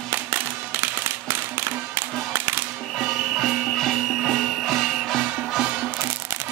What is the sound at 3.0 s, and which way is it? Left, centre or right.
Music, centre.